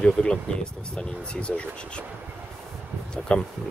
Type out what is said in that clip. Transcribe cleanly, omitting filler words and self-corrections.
O wygląd, nie jestem w stanie nic jej zarzucić. Taka